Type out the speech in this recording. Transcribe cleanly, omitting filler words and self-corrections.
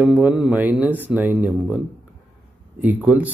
M1 minus 9M1 equals.